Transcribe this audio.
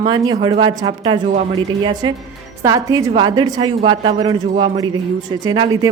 સામાન્ય હળવા ઝાપટા જોવા મળી રહ્યા છે. સાથે જ વાદળછાયું વાતાવરણ જોવા મળી રહ્યું છે, જેના લીધે.